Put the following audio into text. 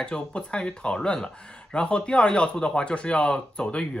就不参与讨论了。然后第二要素的话，就是要走得远。